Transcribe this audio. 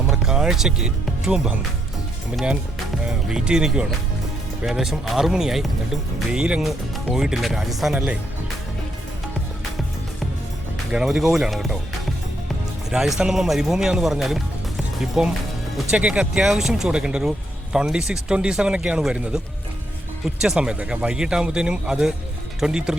നമ്മുടെ കാഴ്ചയ്ക്ക് ഏറ്റവും ഭംഗി. അപ്പം ഞാൻ വെയിറ്റ് ചെയ്ത് നിൽക്കുവാണ്. ഏകദേശം 6 മണിയായി, എന്നിട്ടും വെയിലങ്ങ് പോയിട്ടില്ല. രാജസ്ഥാനല്ലേ, ഗണപതി കോവിലാണ് കേട്ടോ. രാജസ്ഥാൻ നമ്മൾ മരുഭൂമിയാണെന്ന് പറഞ്ഞാലും ഇപ്പം ഉച്ചയ്ക്കൊക്കെ അത്യാവശ്യം ചൂടൊക്കെ ഉണ്ട്. ഒരു 26, 27 ഒക്കെയാണ് വരുന്നത് ഉച്ച സമയത്തൊക്കെ. വൈകിട്ടാകുമ്പോഴത്തേനും അത് 23.